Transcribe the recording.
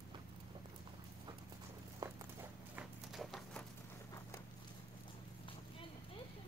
And this